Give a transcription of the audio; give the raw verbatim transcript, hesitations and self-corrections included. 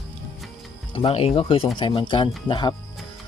บางเองก็เคยสงสัยเหมือนกันนะครับ